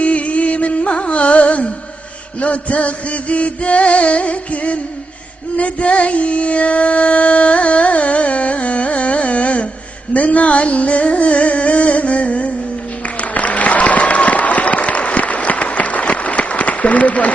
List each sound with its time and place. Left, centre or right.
0.0 s music: left
13.2 s applause: left